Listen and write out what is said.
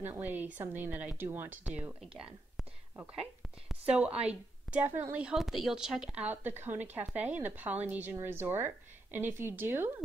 Definitely something that I do want to do again. Okay, so I definitely hope that you'll check out the Kona Cafe and the Polynesian Resort. And if you do,